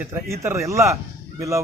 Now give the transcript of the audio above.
ಈ ಥರದ ಎಲ್ಲ ಬಿಲ್ಲ.